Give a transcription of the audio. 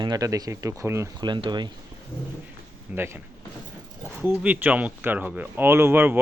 লেহেঙ্গাটা দেখে একটু খোলেন তো ভাই। দেখেন খুবই চমৎকার হবে, অল ওভার।